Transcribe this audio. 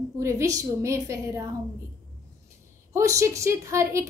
पूरे विश्व में फहराऊंगी। हो शिक्षित हर एक।